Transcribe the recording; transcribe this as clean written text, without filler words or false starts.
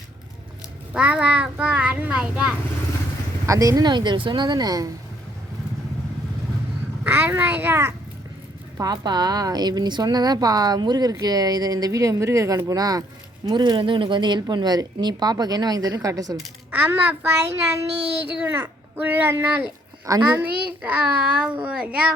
பாபாவுக்கும் அருமைதான். அது என்னென்ன வாங்கி தருவ சொன்னா தானே? அருமைதான். பாப்பா, இப்போ நீ சொன்னதான் முருகருக்கு இது இந்த வீடியோ முருகருக்கு அனுப்புனா முருகர் வந்து உனக்கு வந்து ஹெல்ப் பண்ணுவார். நீ பாப்பாக்கு என்ன வாங்கி தருன்னு கரெக்டாக சொல்லு. அம்மா பையன் நீ இருக்கணும் உள்ள நாள். அஞ்சு. அமீர்.